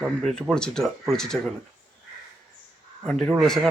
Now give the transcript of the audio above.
Complete പൊളിച്ചിട്ടേക്കാണ്. വണ്ടിയുടെ ഉൾവശം.